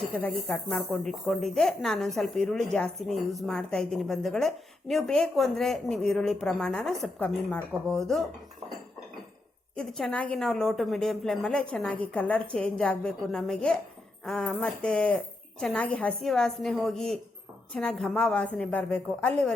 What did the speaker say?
ಚಿಕ್ಕದಾಗಿ ಕಟ್ ಮಾಡ್ಕೊಂಡು ಇಟ್ಕೊಂಡಿದ್ದೆ. ನಾನೊಂದು ಸ್ವಲ್ಪ ಈರುಳ್ಳಿ ಜಾಸ್ತಿನೇ ಯೂಸ್ ಮಾಡ್ತಾ ಇದ್ದೀನಿ ಬಂಧುಗಳೇ. ನೀವು ಬೇಕು ಅಂದರೆ ನೀವು ಈರುಳ್ಳಿ ಪ್ರಮಾಣನ ಸ್ವಲ್ಪ ಕಮ್ಮಿ ಮಾಡ್ಕೋಬಹುದು. ಇದು ಚೆನ್ನಾಗಿ ನಾವು low to medium ಫ್ಲೇಮಲ್ಲೇ ಚೆನ್ನಾಗಿ ಕಲರ್ ಚೇಂಜ್ ಆಗಬೇಕು ನಮಗೆ. ಮತ್ತು ಚೆನ್ನಾಗಿ ಹಸಿ ವಾಸನೆ ಹೋಗಿ ಚೆನ್ನಾಗಿ ಘಮ ವಾಸನೆ ಬರಬೇಕು. ಅಲ್ಲಿವರೆಗೆ.